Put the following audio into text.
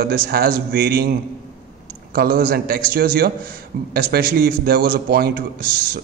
This has varying colors and textures here, especially if there was a point